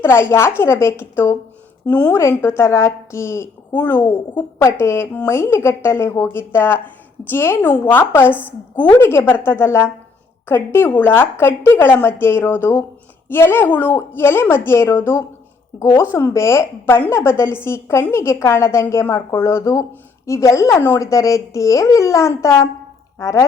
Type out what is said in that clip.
ಯಾಕಿರಬೇಕಿತ್ತು? 108 ಥರ ಅಕ್ಕಿ, ಹುಳು ಹುಪ್ಪಟೆ, ಮೈಲಿಗಟ್ಟಲೆ ಹೋಗಿದ್ದ ಜೇನು ವಾಪಸ್ ಗೂಡಿಗೆ ಬರ್ತದಲ್ಲ. ಕಡ್ಡಿ ಹುಳ ಕಡ್ಡಿಗಳ ಮಧ್ಯೆ ಇರೋದು, ಎಲೆ ಹುಳು ಎಲೆ ಮಧ್ಯೆ ಇರೋದು, ಗೋಸುಂಬೆ ಬಣ್ಣ ಬದಲಿಸಿ ಕಣ್ಣಿಗೆ ಕಾಣದಂಗೆ ಮಾಡಿಕೊಳ್ಳೋದು, ಇವೆಲ್ಲ ನೋಡಿದರೆ ದೇವರಿಲ್ಲ ಅಂತ.